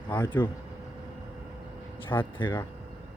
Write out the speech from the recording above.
아주 자태가.